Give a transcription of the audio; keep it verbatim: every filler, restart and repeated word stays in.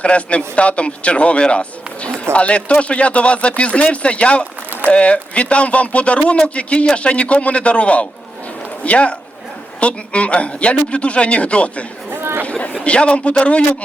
Хресним татом в черговий раз. Але то, що я до вас запізнився, я е, віддам вам подарунок, який я ще нікому не дарував. Я тут м, я люблю дуже анекдоти. Я вам подарую.